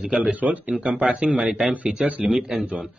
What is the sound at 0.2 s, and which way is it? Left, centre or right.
Speech, right.